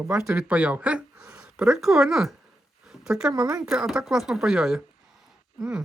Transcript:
Бачите, відпаяв. Хе? Прикольно. Таке маленьке, а так класно паяє.